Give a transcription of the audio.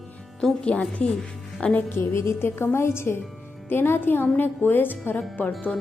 તું ક્યાંથી અને કેવી રીતે કમાય છે તેનાથી અમને કોઈ જ ફરક પડતો.